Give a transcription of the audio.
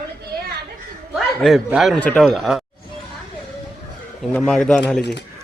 ஏய், background set ஆகுதா? இந்த அம்மாவுக்கு தான் நாளைக்கு.